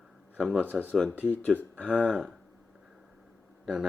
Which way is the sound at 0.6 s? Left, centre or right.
Right.